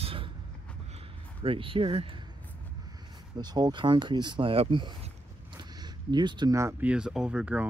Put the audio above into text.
Right here, this whole concrete slab used to not be as overgrown.